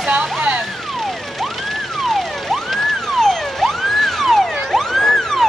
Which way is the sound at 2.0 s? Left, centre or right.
Centre.